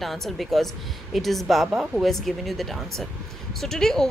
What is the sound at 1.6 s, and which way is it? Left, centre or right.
Speech, centre.